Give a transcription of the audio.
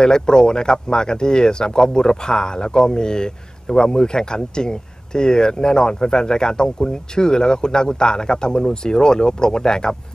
Like Pro นะครับมากันที่สนามกอล์ฟบูรพาแล้วก็มีเรียกว่ามือแข่งขันจริง ที่แน่นอนแฟนๆรายการต้องคุ้นชื่อแล้วก็คุ้นหน้าคุ้นตานะครับธรรมนูญศรีโรจน์หรือว่าโปรมดแดงครับ